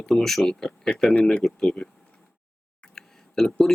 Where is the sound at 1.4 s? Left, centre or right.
Centre.